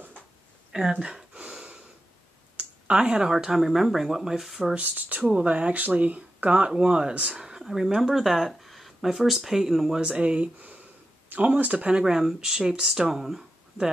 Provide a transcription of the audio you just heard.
And I had a hard time remembering what my first tool that I actually got was. I remember that my first Payton was almost a pentagram shaped stone.